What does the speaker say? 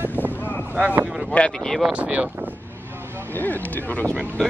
Alright, we'll give it a How'd the gearbox feel? Yeah, it did what it was meant to do.